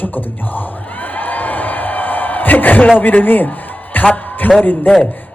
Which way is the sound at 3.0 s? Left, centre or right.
Left.